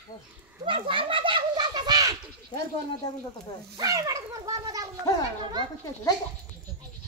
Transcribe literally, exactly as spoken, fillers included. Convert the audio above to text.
তোমার ঘর মাঝে আগুন জ্বলতেছে। কার ঘর মাঝে আগুন জ্বলতেছে? এই বেটা, তোমার ঘর মাঝে আগুন জ্বলতেছে। হ্যাঁ, দেখো।